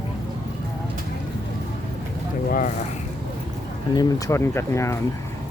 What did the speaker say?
แต่ว่า อันนี้มันชนกับงาน